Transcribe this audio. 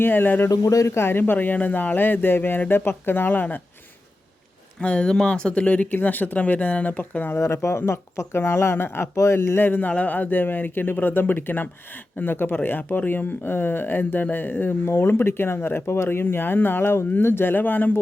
എല്ലാവരോടും കൂടെ ഒരു കാര്യം പറയുകയാണ്, നാളെ ദേവയാനിയുടെ പക്കനാളാണ്. അതായത് മാസത്തിലൊരിക്കൽ നക്ഷത്രം വരുന്നതാണ് പക്കനാൾ പറയുക. അപ്പോൾ പക്കനാളാണ്. അപ്പോൾ എല്ലാവരും നാളെ ആ ദേവയാനിക്ക് വേണ്ടി വ്രതം പിടിക്കണം എന്നൊക്കെ പറയും. അപ്പോൾ പറയും എന്താണ് മോളും പിടിക്കണം എന്ന് പറയും. അപ്പോൾ പറയും ഞാൻ നാളെ ഒന്ന് ജലപാനം.